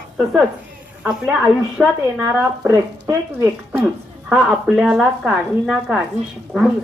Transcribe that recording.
तसंच आपल्या आयुष्यात येणारा प्रत्येक व्यक्ती हा आपल्याला काही ना काही शिकवून.